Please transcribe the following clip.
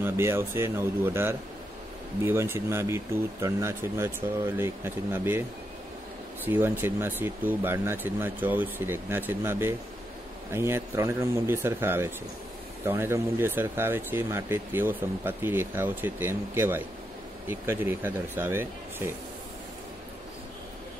2 આવશે, 9 દુ 18, B1 છેદમાં B2 3ના છેદમાં 6 એટલે 1ના છેદમાં 2, C1 છેદમાં C2 12ના છેદમાં 24 એટલે 1ના છેદમાં 2. અહીંયા ત્રણે ત્રણ મૂલ્ય સરખા આવે છે, ત્રણે ત્રણ મૂલ્ય સરખા આવે છે માટે તેઓ સંપાતી રેખાઓ છે તેમ કહેવાય, એક જ રેખા દર્શાવે છે.